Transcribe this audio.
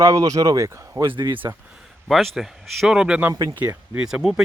Правило, жировик. Ось дивіться. Бачите, що роблять нам пеньки? Дивіться, був пеньок.